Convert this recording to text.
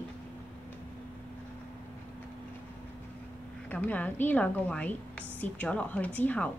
咁樣呢兩個位攝咗落去之後。